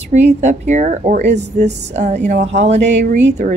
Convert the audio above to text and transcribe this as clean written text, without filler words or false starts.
wreath up here, or is this, you know, a holiday wreath, or